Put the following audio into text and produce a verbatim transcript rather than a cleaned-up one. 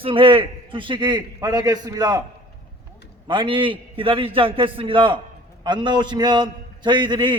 말씀해 주시기 바라겠습니다. 많이 기다리지 않겠습니다. 안 나오시면 저희들이.